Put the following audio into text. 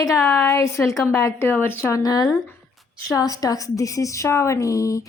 Guys, welcome back to our channel Shravs Talks. This is Shravani.